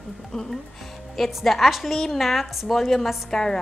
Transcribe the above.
It's the Ashley Max Volume Mascara.